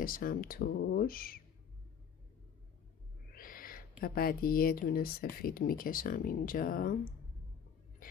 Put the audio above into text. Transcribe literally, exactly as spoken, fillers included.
می‌کشم توش و بعد یه دونه سفید می‌کشم اینجا.